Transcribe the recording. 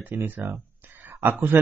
ඇති නිසා. අකුසල.